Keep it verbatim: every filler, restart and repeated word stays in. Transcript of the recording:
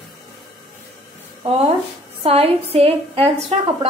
और साइड से एक्स्ट्रा कपड़ा।